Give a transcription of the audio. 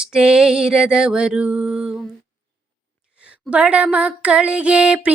ಇರದವರು. ಬಡ ಮಕ್ಕಳಿಗೆ.